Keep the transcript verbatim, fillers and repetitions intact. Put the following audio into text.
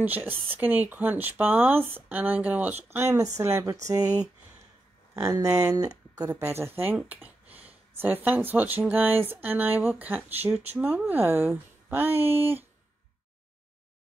Skinny Crunch bars, and I'm gonna watch I'm a Celebrity and then go to bed, I think. So thanks for watching, guys, and I will catch you tomorrow. Bye.